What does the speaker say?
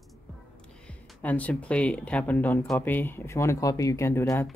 And simply tap on don't copy. If you want to copy, you can do that.